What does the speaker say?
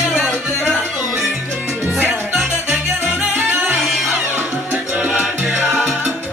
Siento que te quiero, nena.